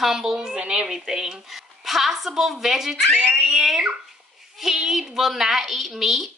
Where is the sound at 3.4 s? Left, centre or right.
Centre.